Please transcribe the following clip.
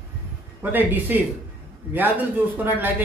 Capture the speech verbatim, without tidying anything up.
పోతే డిసీజ్, వ్యాధులు చూసుకున్నట్లయితే.